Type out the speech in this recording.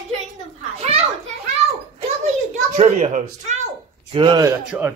Entering the pie How? How? W W. Trivia host. How? Good. A